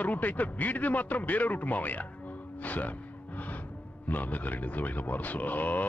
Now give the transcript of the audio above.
Route అయితే వీడిది మాత్రం వేరే రూట్ మావయ్య. శామ్, నాన్నగారి నిజమైన వారసుడు.